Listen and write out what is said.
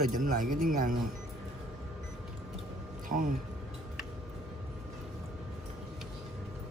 Chỉnh lại cái tiếng ngang rồi. Thoáng.